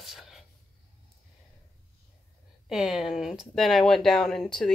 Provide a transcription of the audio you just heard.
And then I went down into